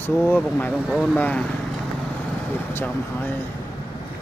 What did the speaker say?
សួរពុកម៉ែបងប្អូនបាទរៀបចំហើយ។